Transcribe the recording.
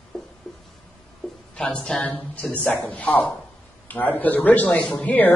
times 10 to the second power. All right, because originally from here,